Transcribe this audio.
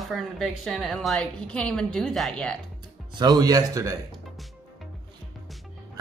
For an eviction, and like he can't even do that yet. So yesterday,